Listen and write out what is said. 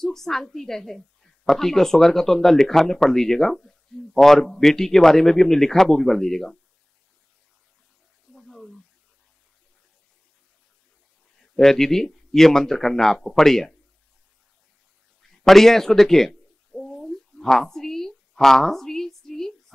सुख शांति रहे। पति का शुगर का तो अंदर लिखा हमने, पढ़ लीजिएगा, और बेटी के बारे में भी हमने लिखा, वो भी पढ़ लीजिएगा। दीदी ये मंत्र करना है आपको, पढ़िए पढ़िए इसको देखिए। ओम हाँ श्री हाँ श्री श्री।